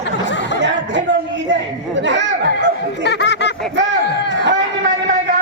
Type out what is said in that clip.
या धेंडोन इदे. हाय, मारी माय.